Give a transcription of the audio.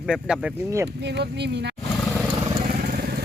แบบดับแบบเงียบ นี่รถนี่มีนะ